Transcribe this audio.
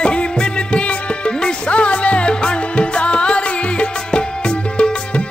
नहीं मिलती मिसाले भंडारी।